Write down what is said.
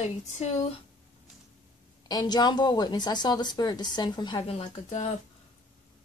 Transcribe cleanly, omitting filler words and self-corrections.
32. And John bore witness, I saw the Spirit descend from heaven like a dove.